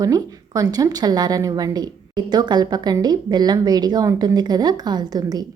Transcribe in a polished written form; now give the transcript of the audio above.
కొంచెం చల్లారనివ్వండి. చేత్తో కలపకండి, బెల్లం వేడిగా ఉంటుంది కదా, కాలుతుంది.